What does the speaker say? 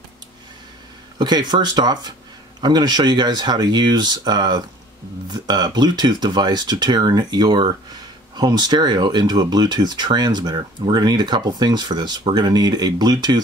Okay, first off, I'm going to show you guys how to use a Bluetooth device to turn your home stereo into a Bluetooth transmitter. We're going to need a couple things for this. We're going to need a Bluetooth